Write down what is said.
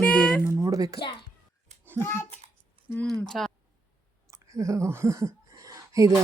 ಇದನ್ನು ನೋಡ್ಬೇಕು. ಚಾ. ಇದು.